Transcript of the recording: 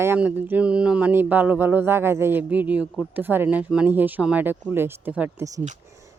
আপনাদের জন্য মানে ভালো ভালো জায়গায় যাইয়ে ভিডিও করতে পারি না, মানে সেই সময়টা কুলে আসতে পারতেছি না।